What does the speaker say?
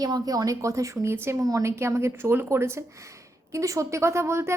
আমাকে অনেক কথা শুনিয়েছে এবং অনেকে আমাকে ট্রোল করেছেন, কিন্তু সত্যি কথা বলতে।